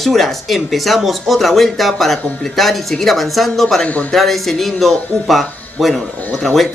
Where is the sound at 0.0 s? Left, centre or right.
Centre.